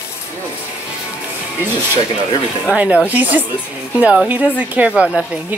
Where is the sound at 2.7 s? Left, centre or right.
Centre.